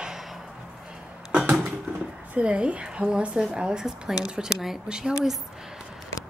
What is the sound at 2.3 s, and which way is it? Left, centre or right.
A woman's voice, right.